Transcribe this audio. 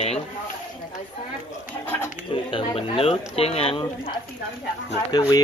Tôi cần bình nước, chén ăn, một cái.